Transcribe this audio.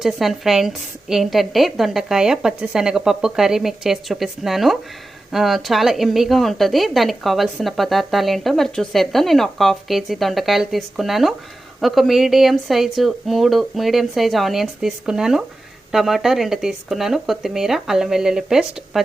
చేశాను ఫ్రెండ్స్. ఏంటంటే దొండకాయ పచ్చిశనగపప్పు కర్రీ మీకు చేసి చూపిస్తున్నాను. చాలా ఎమ్మీగా ఉంటుంది. దానికి కావాల్సిన పదార్థాలు ఏంటో మరి చూసేద్దాం. నేను ఒక హాఫ్ కేజీ దొండకాయలు తీసుకున్నాను. ఒక medium size 3 medium size onions తీసుకున్నాను. టమాటా 2 తీసుకున్నాను. కొత్తిమీర, అల్లం వెల్లుల్లి పేస్ట్,